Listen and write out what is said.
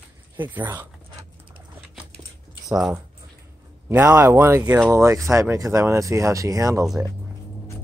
Good girl. So now I want to get a little excitement because I want to see how she handles it.